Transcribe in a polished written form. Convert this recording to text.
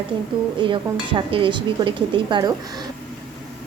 কিন্তু এরকম শাকের রেসিপি করে খেতেই পারো।